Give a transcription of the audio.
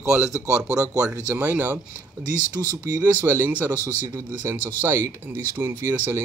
Call as the corpora quadrigemina. These two superior swellings are associated with the sense of sight, and these two inferior swellings